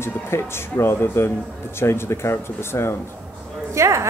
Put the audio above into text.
Of the pitch rather than the change of the character of the sound. Yeah.